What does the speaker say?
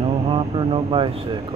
No hopper, no bicycle.